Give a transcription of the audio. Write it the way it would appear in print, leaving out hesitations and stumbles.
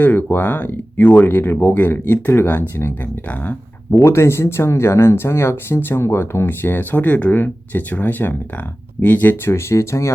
화요일과 6월 1일 목요일 이틀간 진행됩니다. 모든 신청자는 청약 신청과 동시에 서류를 제출하셔야 합니다. 미제출 시 청약